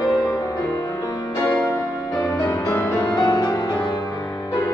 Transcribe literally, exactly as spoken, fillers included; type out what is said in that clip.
(no speech)